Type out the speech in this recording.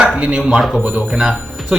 ಇಲ್ಲಿ ನೀವು ಮಾಡ್ಕೋಬಹುದು, ಓಕೆನಾ? ಸೊ.